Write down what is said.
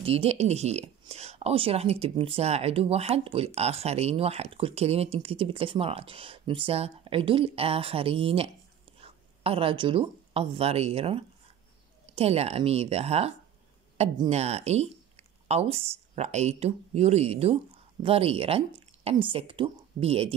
جديدة اللي هي أول شيء راح نكتب نساعد واحد والآخرين واحد، كل كلمة تنكتب ثلاث مرات. نساعد الآخرين، الرجل الضرير، تلاميذها، أبنائي، أوس، رأيت، يريد، ضريرا، أمسكت بيده.